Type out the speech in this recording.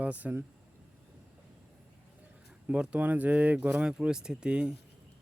আছেন। বর্তমানে যে গরমের পরিস্থিতি,